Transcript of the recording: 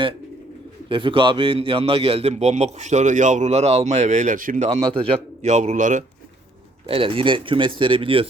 Refik abinin yanına geldim. Bomba kuşları, yavruları almaya beyler. Şimdi anlatacak yavruları. Beyler yine kümesleri biliyorsunuz.